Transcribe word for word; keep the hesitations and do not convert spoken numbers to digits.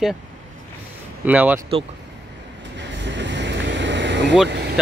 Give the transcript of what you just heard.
На восток. Вот.